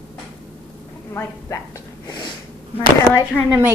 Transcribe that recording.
Like that. Like I like trying to make